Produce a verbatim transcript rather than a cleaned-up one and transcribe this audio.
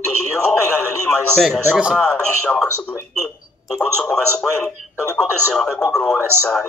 Entendi. Eu vou pegar ele ali, mas é só Pega, pega sim. para a gente dar um procedimento aqui, enquanto o senhor conversa com ele. Então, o que aconteceu? Meu pai comprou essa,